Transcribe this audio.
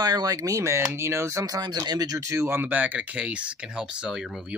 Buyer like me, man, you know, sometimes an image or two on the back of the case can help sell your movie.